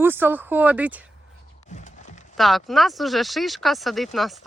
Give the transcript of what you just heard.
Бусол ходить. Так, у нас уже шишка сидить на.